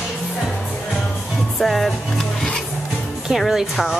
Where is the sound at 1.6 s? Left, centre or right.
Centre.